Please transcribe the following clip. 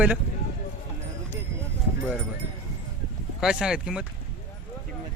पहिलं. बरं बरं, काय सांगायत किंमत?